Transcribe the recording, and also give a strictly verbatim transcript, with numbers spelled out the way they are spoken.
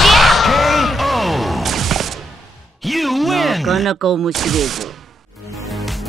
なかなか面白いぞ。